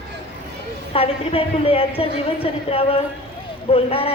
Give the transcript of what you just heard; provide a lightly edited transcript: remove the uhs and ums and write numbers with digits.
सावित्रीबाई फुले यांच्या जीवनचरित्रावर बोलणार.